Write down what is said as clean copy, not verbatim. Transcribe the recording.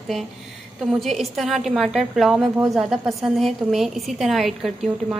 हैं। तो मुझे इस तरह टमाटर पुलाव में बहुत ज़्यादा पसंद है, तो मैं इसी तरह ऐड करती हूँ टमाटर।